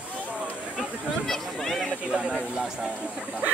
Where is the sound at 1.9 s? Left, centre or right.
Right.